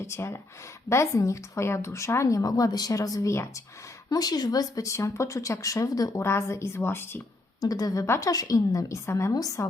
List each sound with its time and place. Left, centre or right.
0.0 s speech: left
4.1 s speech: left
6.2 s speech: left
7.6 s a woman's voice: left
8.0 s speech: left
8.3 s a woman's voice: left